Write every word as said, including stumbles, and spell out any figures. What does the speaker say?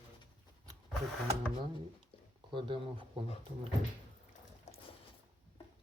Прикольно, да? І кладемо в конг.